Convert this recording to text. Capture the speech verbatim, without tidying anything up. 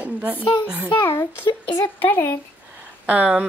Button, button. So, so cute is a button. Um.